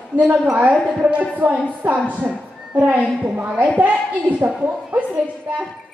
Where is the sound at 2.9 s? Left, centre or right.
Right.